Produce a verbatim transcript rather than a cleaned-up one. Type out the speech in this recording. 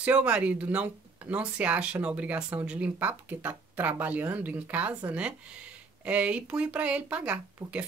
Seu marido não, não se acha na obrigação de limpar, porque tá trabalhando em casa, né? É, e punha para ele pagar, porque